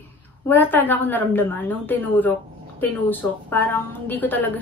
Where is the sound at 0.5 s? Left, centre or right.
Centre.